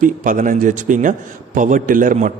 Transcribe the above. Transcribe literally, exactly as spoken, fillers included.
பதினஞ்சு ஹெச்பிங்க. Power tiller மட்டும்.